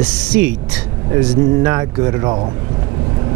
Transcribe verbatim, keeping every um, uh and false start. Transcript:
The seat is not good at all.